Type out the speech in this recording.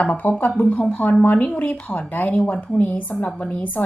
มาพบกับบุญคงพร Morning Report ได้ในวันพรุ่งนี้สำหรับวันนี้สวัส